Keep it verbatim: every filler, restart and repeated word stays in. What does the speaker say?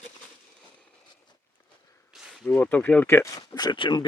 Było to wielkie przedsiębiorstwo.